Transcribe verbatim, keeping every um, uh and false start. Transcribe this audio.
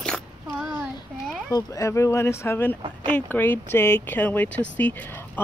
Hope everyone is having a great day. Can't wait to see.